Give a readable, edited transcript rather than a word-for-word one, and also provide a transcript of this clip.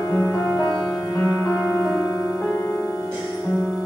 (no speech)